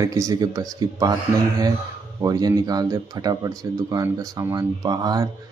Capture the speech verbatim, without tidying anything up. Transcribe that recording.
किसी के बस की बात नहीं है। और ये निकाल दे फटाफट से दुकान का सामान बाहर।